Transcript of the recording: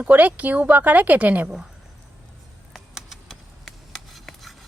করে কিউব আকারে কেটে নেব।